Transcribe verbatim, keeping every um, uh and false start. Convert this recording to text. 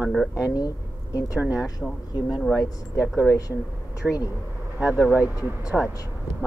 Under any international human rights declaration, treaty, have the right to touch.